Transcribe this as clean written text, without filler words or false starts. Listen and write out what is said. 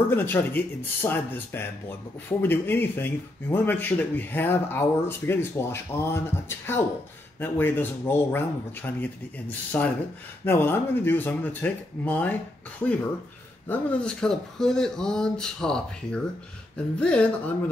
We're going to try to get inside this bad boy, but before we do anything, we want to make sure that we have our spaghetti squash on a towel. That way it doesn't roll around when we're trying to get to the inside of it. Now what I'm going to do is I'm going to take my cleaver and I'm going to just kind of put it on top here, and then I'm going